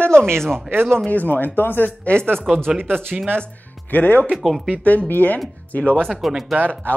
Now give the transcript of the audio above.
Es lo mismo, es lo mismo. Entonces, estas consolitas chinas creo que compiten bien si lo vas a conectar a